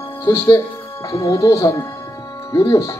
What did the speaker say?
そしてそのお父さん頼義。